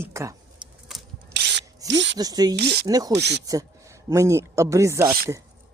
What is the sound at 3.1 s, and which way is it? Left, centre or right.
Speech, right.